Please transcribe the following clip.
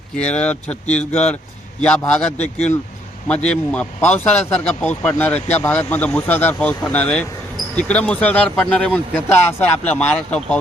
केरळ, छत्तीसगड या भागात देखील म्हणजे पावसाळ्यासारखा पाऊस पडणार आहे. त्या भागात मध्ये मुसळधार पाऊस पडणार आहे. तिकडं मुसळधार पडणार आहे म्हणून त्याचा असर आपल्या महाराष्ट्रावर पाऊस.